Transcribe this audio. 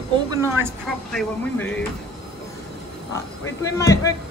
Organised properly when we move. Right, we're